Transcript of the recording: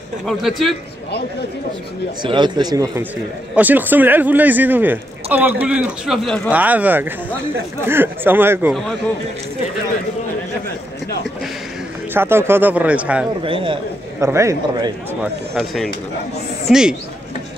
34. 37 و500. واش ينقصوا من العلف ولا يزيدوا فيه؟ أو قول لي نقصوا في العلف. عافاك. السلام عليكم. شحال عطاوك في هذا بالريت شحال؟ 40. 40. 40. تبارك الله 2000 درهم. سني.